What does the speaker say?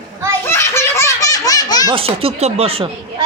বসো, চুপচাপ বসো।